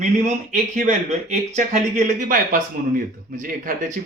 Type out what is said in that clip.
Minimum एक ही value आहे, एकच्या खाली गेलं की बायपास म्हणून येतं. म्हणजे एखाद्याची.